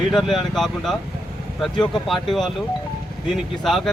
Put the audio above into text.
లీడర్లే అని కాకుండా ప్రతి ఒక్క పార్టీ వాళ్ళు దీనికి.